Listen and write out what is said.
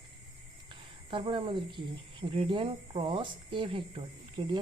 তারপরে আমাদের কি? Gradient cross A vector, gradient.